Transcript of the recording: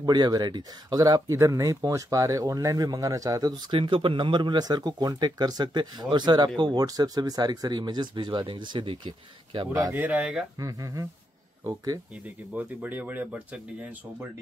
बढ़िया वैरायटी। अगर आप इधर नहीं पहुंच पा रहे, ऑनलाइन भी मंगाना चाहते हो तो स्क्रीन के ऊपर नंबर मिल रहा है, सर को कांटेक्ट कर सकते हैं और सर आपको व्हाट्सएप से भी सारी सारी इमेजेस भिजवा देंगे। जैसे देखिए क्या बात पूरा घेर आएगा। ओके, ये देखिए बहुत ही बढ़िया बढ़िया बरचक डिजाइन, सोबर।